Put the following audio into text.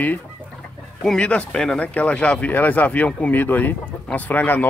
Comido as penas, né? Que elas haviam comido aí. Umas frangas novas.